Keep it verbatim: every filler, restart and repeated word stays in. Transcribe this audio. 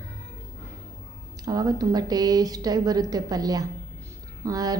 ಆವಾಗ ತುಂಬ ಟೇಸ್ಟಾಗಿ ಬರುತ್ತೆ ಪಲ್ಯ.